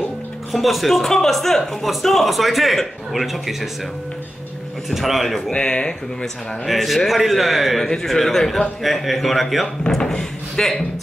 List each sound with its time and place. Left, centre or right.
0.5 s a man's voice: centre
4.9 s a man's voice: centre
5.5 s speech: left
6.6 s a man's voice: centre
7.8 s a man's voice: centre